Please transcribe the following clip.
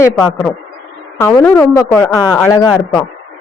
பார்க்குறோம். அவனும் ரொம்ப அழகா இருப்பான்.